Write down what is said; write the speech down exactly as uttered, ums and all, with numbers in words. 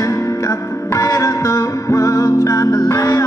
Got the weight of the world trying to lay.